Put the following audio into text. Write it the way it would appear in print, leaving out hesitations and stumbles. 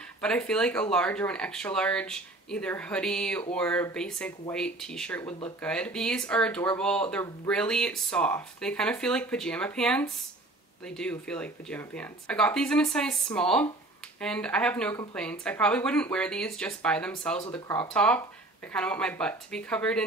But I feel like a large or an extra large, either hoodie or basic white t-shirt would look good. These are adorable. They're really soft. They kind of feel like pajama pants. They do feel like pajama pants. I got these in a size small and I have no complaints. I probably wouldn't wear these just by themselves with a crop top. I kind of want my butt to be covered in